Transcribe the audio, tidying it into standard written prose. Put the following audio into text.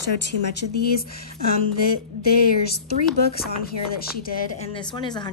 Show too much of these. There's 3 books on here that she did, and this one is